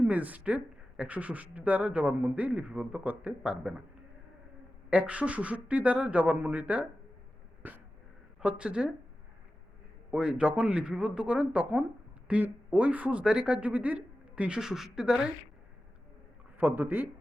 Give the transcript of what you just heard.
Magistrate 166 ধারার জবানবন্দি লিপিবদ্ধ করতে পারবে না। 166 ধারার জবানবন্দিটা হচ্ছে যে ওই যখন লিপিবদ্ধ করেন তখন ওই ফৌজদারি কার্যবিধির 366 ধারায় পদ্ধতি।